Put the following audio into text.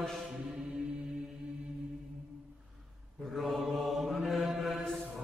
Prolom nebesa.